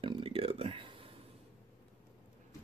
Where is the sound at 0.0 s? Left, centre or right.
Right.